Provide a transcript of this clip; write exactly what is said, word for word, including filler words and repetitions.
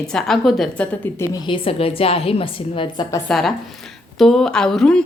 अगोदरचा. तर तिथे मी हे सगळं जे आहे मशीनवरचा पसारा तो आवरून.